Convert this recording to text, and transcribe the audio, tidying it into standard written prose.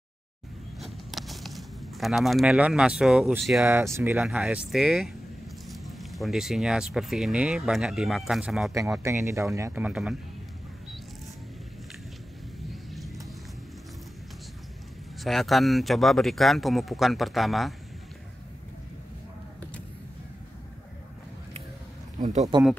Tanaman melon masuk usia 9 HST. Kondisinya seperti ini, banyak dimakan sama oteng-oteng ini daunnya, teman-teman. Saya akan coba berikan pemupukan pertama. Untuk pemupukan